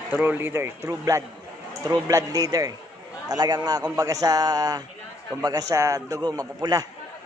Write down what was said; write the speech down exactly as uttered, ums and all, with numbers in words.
True leader, true blood, true blood leader. Talagang uh, kumbaga sa kumbaga sa dugo mapupula.